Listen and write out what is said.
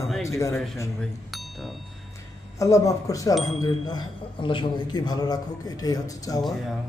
অনেক ডিপ্রেশন ভাই। তো আল্লাহ মাফ করছে, আলহামদুলিল্লাহ। আল্লাহ সবাইকে ভালো রাখুক, এটাই হচ্ছে চাওয়া।